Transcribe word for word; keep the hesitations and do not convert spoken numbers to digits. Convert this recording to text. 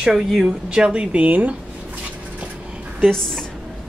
Show you Jelly Bean. This